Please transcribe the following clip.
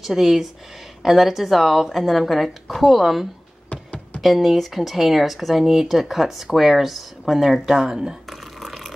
Each of these and let it dissolve, and then I'm going to cool them in these containers because I need to cut squares when they're done.